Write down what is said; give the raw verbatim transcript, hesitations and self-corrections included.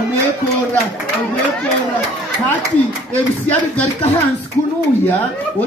Omwekorra, omwekorra. Hati ebisya bigaruka ahansi kunuya.